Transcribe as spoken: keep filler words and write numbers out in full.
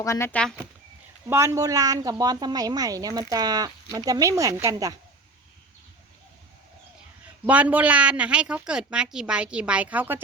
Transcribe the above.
กันนะจ๊ะ บอนโบราณกับบอนสมัยใหม่เนี่ยมันจะมันจะไม่เหมือนกันจ้ะ บอนโบราณนะให้เขาเกิดมากี่ใบกี่ใบเขาก็